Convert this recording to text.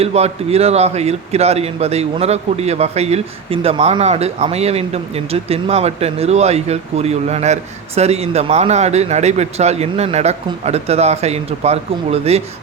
செயல்பாட்டு வீரராக இருக்கிறார் என்பதை உணரக்கூடிய வகையில் இந்த மாநாடு அமைய வேண்டும் என்று தென் மாவட்ட நிர்வாகிகள் கூறியுள்ளனர். சரி, இந்த மாநாடு நடைபெற்றால் என்ன நடக்கும் அடுத்ததாக என்று பார்க்கும் பொழுது,